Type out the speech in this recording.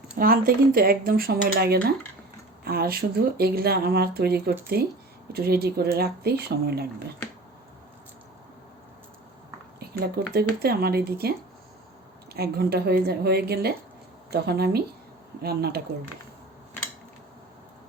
রাঁধতে কিন্তু একদম সময় লাগে না, আর শুধু এগুলা আমার তৈরি করতেই, একটু রেডি করে রাখতেই সময় লাগবে। এগুলা করতে করতে আমার এদিকে 1 ঘন্টা হয়ে গেলে তখন আমি রান্নাটা করব।